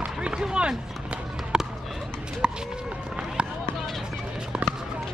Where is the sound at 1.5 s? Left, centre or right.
Right.